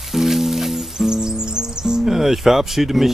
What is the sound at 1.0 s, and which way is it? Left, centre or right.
Music, right.